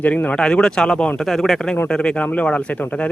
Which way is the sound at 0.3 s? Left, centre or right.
Centre.